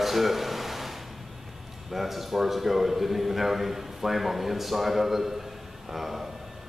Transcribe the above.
That's it. That's as far as it goes. It didn't even have any flame on the inside of it.